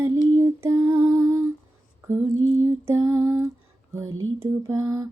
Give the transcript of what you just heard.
ನಲಿಯುತ್ತಾ ಕುಣಿಯುತ್ತಾ ಒಲಿದು ಬಾ.